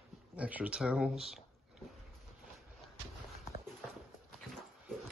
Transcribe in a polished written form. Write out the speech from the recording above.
Extra towels.